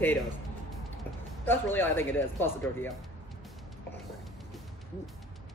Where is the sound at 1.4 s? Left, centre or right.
Centre.